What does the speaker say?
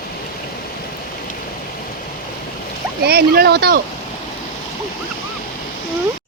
ఏ నీళ్ళలో పోతావు.